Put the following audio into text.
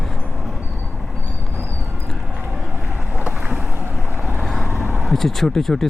असे छोटे छोटे.